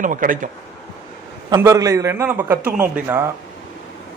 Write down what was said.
நமக்கு கிடைக்கும். நண்பர்களே, இதில் என்ன நம்ம கற்றுக்கணும் அப்படின்னா,